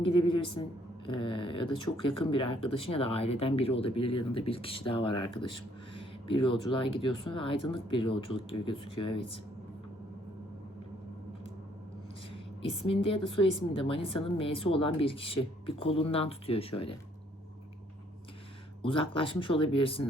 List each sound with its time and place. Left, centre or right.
0.0 s a woman's voice: centre
12.3 s a woman's voice: centre
18.8 s a woman's voice: centre